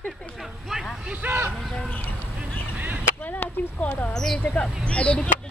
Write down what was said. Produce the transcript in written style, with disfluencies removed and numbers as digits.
Malah Hakim score tau. Habis dia cakap, I dedicate.